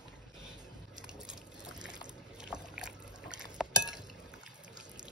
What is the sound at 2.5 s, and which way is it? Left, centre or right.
Liquid, centre.